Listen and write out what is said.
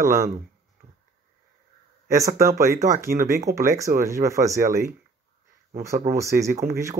Selando. Essa tampa aí tem uma quina bem complexa, a gente vai fazer ela aí. Vou mostrar para vocês aí como que a gente